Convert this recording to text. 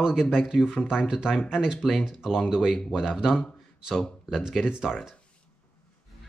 I will get back to you from time to time and explain along the way what I've done. So let's get it started.